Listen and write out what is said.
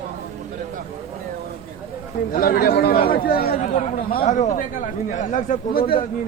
ಎಲ್ಲ ವಿಡಿಯೋ ಮಾಡೋಣ. ನೀನು 2 ಲಕ್ಷ ಕೊಡು. ನೀನು.